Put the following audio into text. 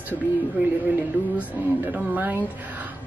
To be really, really loose, and I don't mind.